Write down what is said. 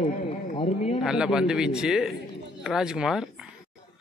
நல்ல பந்து வீச்சு ராஜ்குமார்.